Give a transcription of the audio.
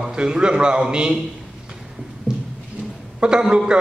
ถึงเรื่องราวนี้ พระธรรมลูกา